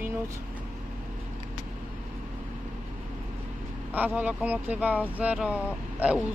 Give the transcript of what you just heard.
Minut. A to lokomotywa 0 EU.